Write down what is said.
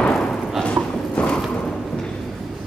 はい。